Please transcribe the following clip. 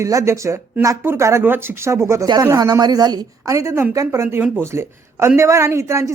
जिल्हाध्यक्ष नागपूर कारागृहात शिक्षा भोगत असताना हाणामारी झाली आणि ते धमक्यांपर्यंत येऊन पोहोचले. अंदेवार आणि इतरांची.